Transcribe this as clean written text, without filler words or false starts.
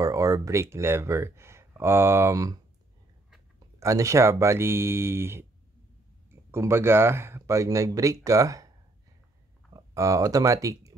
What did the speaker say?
Or brake lever. Ano siya, bali, kumbaga, pag nag-brake ka, automatic.